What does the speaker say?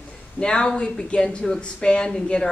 Now we begin to expand and get our